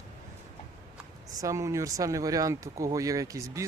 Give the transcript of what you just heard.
Саме універсальний варіант, у кого є якийсь бізнес.